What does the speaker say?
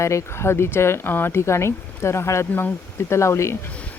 Direct हळदीच्या ठिकाणी. तर हळद मग तिथं लावली.